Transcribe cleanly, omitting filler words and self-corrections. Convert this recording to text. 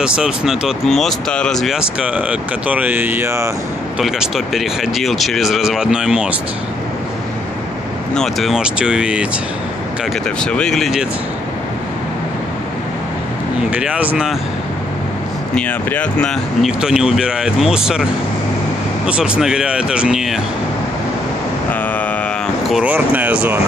Собственно, тот мост, та развязка, к которой я только что переходил через разводной мост. Ну вот вы можете увидеть, как это все выглядит. Грязно, неопрятно, никто не убирает мусор. Ну, собственно говоря, это же не курортная зона.